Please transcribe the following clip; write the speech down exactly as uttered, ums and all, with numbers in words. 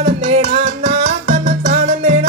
நானா தன்ன தானே.